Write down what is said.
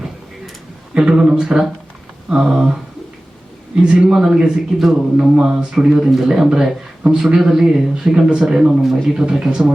ಎಲ್ರಿಗೂ ನಮಸ್ಕಾರ. ಈ ಸಿನಿಮಾ ನನಗೆ ಸಿಕ್ಕಿದ್ದು ನಮ್ಮ ಸ್ಟುಡಿಯೋದಿಂದಲೇ. ಅಂದರೆ ನಮ್ಮ ಸ್ಟುಡಿಯೋದಲ್ಲಿ ಶ್ರೀಕಂಠ ಸರ್ ಏನೋ ನಮ್ಮ ಎಡಿಟರ್ ಹತ್ರ ಕೆಲಸ.